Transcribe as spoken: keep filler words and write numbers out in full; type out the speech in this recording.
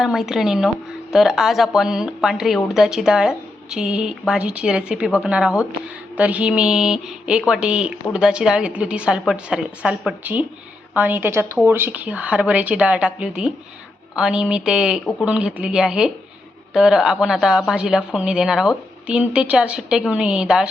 मैत्रिणींनो, तर आज आपण पांढरी उडदाची डाळची भाजीची रेसिपी बघणार आहोत. तर ही मी एक वाटी उडदाची डाळ घेतली होती सालपट सारे सालपटची आणि त्याच्यात थोडीशी खी हरभऱ्याची डाळ टाकली होती आणि मी ते उकडून घेतलेली आहे. तर आपण आता भाजीला फोडणी देणार आहोत. तीन ते चार शिट्ट्या घेऊन ही डाळ.